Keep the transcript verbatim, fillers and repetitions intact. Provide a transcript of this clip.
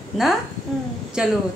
ना? चलो।